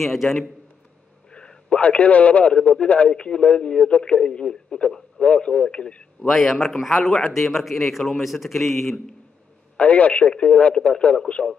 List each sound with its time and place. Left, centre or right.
0.0 s a man's voice: centre
1.3 s a man's voice: left
2.5 s a man's voice: left
6.2 s a man's voice: centre
9.8 s a man's voice: left